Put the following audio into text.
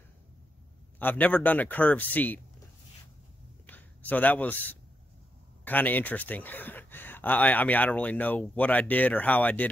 I've never done a curved seat, so that was kind of interesting. I mean, I don't really know what I did or how I did.